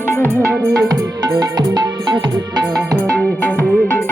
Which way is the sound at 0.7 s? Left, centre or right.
Right.